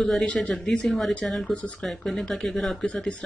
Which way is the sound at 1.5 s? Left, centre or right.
Left.